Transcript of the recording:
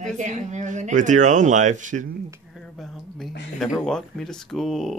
I can't remember the name. With your own life, she didn't care about me. Never walked me to school.